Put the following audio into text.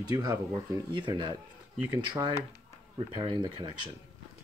You do have a working Ethernet, you can try repairing the connection.